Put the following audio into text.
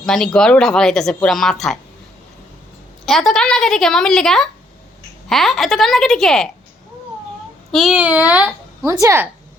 মানে ঘর উঠা ফেলাইতেছে পুরা মাথায়। এত কান্নাকাটি কে মামির লিগা? হ্যাঁ, এত কান্নাকাটি কে? শুনছে?